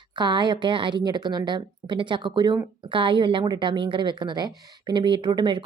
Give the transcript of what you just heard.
കായൊക്കെ അരിഞ്ഞെടുക്കുന്നുണ്ട്. പിന്നെ ചക്കക്കുരുവും കായും എല്ലാം കൂടി ഇട്ടാണ് മീൻകറി വെക്കുന്നത്. പിന്നെ ബീട്രൂട്ട് മെഴുക്ക്.